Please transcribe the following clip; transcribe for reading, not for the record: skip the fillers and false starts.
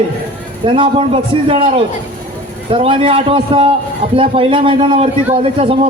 त्यांना आपण बक्षीस देणार आहोत. सर्वांनी 8 वाजता आपल्या पहिल्या मैदानावरती कॉलेजच्या समोर.